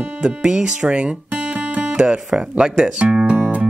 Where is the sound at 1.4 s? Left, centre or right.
Right.